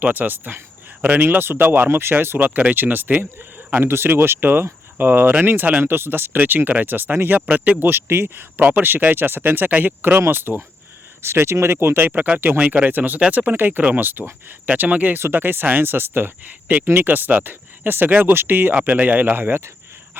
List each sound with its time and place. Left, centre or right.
0.0 s speech: right
2.4 s speech: right
12.1 s speech: right
18.7 s speech: right